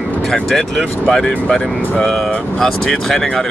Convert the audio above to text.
Kein Deadlift bei dem HST-Training hat.